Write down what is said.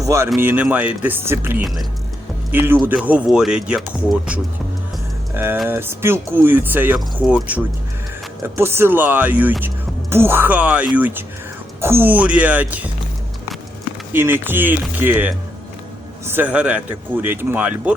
В армії немає дисципліни. І люди говорять, як хочуть, спілкуються, як хочуть, посилають, бухають, курять. І не тільки сигарети курять Мальборо.